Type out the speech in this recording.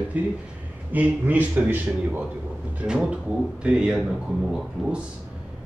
4 i ništa više nije vodilo. U trenutku t je jednako 0 plus,